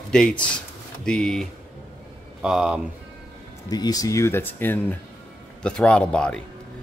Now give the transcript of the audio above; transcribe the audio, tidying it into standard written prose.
Updates the ECU that's in the throttle body.